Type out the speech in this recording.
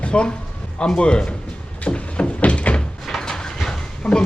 선? 안 보여요. 한번.